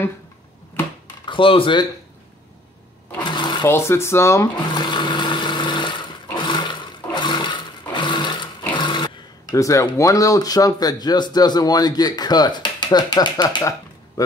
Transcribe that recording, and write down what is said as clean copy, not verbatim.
Close it. Pulse it some. There's that one little chunk that just doesn't want to get cut. Let's